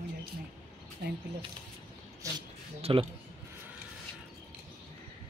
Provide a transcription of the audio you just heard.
8, 9, 9 pillars. चलो।